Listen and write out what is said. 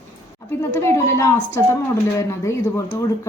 അപ്പോൾ ഇന്നത്തെ വീഡിയോയിലെ ലാസ്റ്റത്തെ മോഡൽ വരുന്നത് ഇതുപോലത്തെ ഒഴുക്ക.